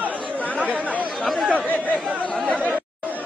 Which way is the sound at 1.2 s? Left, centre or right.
Centre.